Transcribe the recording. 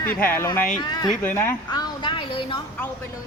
ตี้แผ่ลงในคลิปเลยนะ เอาได้เลยเนาะ เอาไปเลย